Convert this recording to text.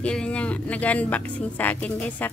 Kailan niyang nag-unboxing sa akin guys. Sa